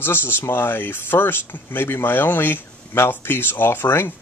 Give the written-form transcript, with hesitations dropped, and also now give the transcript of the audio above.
This is my first, maybe my only mouthpiece offering.